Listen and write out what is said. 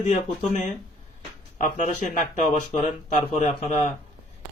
দিয়ে প্রথমে আপনারা সেই নাকটা অবাস করেন, তারপরে আপনারা।